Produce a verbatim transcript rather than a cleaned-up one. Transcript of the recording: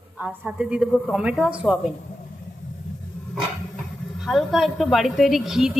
আর সাথে দিয়ে দেবো টমেটো আর সোয়াবিন। হালকা একটু বাড়ির তৈরি ঘি।